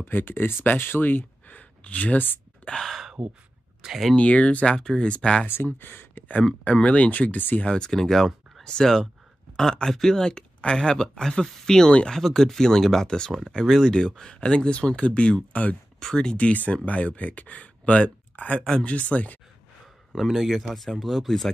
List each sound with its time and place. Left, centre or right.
0.0 s speech: left
4.1 s speech: left
4.7 s speech: centre
5.8 s speech: left
6.6 s speech: left
7.6 s speech: centre
16.0 s speech: centre
16.3 s speech: left
18.6 s speech: centre
18.9 s speech: left
20.1 s speech: centre